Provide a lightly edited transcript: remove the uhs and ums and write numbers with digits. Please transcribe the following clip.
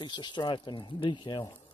Piece of stripe and decal.